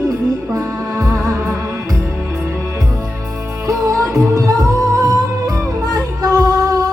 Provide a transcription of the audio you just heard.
ดีกว่า ขุดหลุมไว้ก่อ